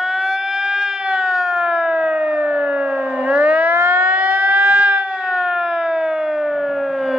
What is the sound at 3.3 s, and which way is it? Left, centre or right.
Siren, right.